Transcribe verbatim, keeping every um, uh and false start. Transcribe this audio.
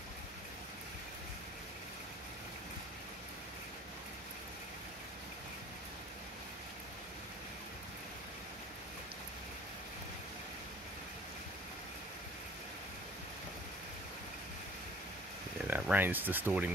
Yeah, that rain's distorting.